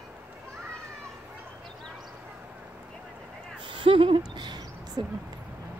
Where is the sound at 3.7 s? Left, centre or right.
Right.